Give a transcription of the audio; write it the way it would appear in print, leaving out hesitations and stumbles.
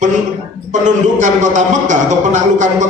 Penundukan kota Mekah atau penaklukan kota